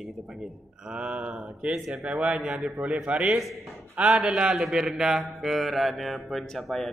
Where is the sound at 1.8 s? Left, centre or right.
Centre.